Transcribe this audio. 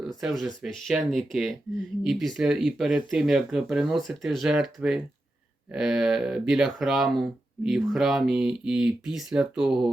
Це вже священники. Мгм. І перед тим, як приносити жертви біля храму, і в храмі, і після того.